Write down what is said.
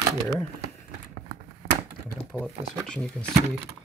Here, I'm going to pull up the switch and you can see